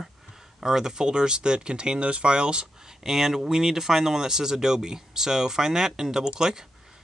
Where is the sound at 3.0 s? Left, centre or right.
Centre.